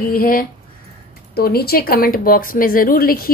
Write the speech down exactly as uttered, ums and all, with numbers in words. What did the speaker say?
है तो नीचे कमेंट बॉक्स में ज़रूर लिखिए।